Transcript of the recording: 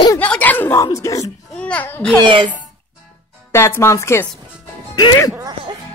No, that's Mom's kiss. No. Yes. That's Mom's kiss.